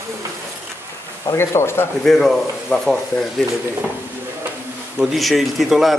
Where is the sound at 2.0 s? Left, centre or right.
Centre.